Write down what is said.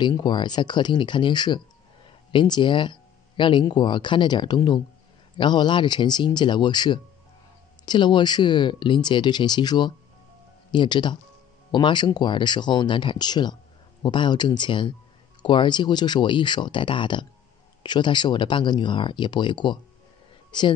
林果儿在客厅里看电视，林杰让林果儿看着点东东，然后拉着陈鑫进了卧室。进了卧室，林杰对陈鑫说：“你也知道，我妈生果儿的时候难产去了，我爸要挣钱，果儿几乎就是我一手带大的，说她是我的半个女儿也不为过。现。